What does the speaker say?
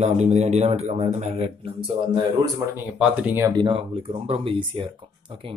அப்படின்னு பார்த்தீங்கன்னா டினாமினேட்டர் காமனாக இருந்தால் மேலே ஆட் பண்ணலாம். ஸோ அந்த ரூல்ஸ் மட்டும் நீங்கள் பார்த்துட்டீங்க அப்படின்னா உங்களுக்கு ரொம்ப ரொம்ப ஈஸியாக இருக்கும். ஓகேங்களா?